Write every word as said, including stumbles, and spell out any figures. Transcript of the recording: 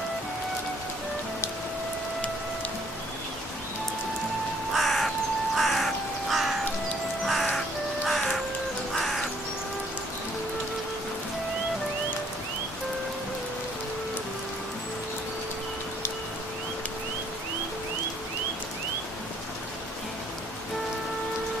(no speech)